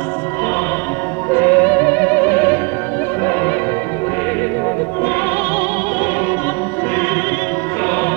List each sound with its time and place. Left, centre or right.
1.3 s music: left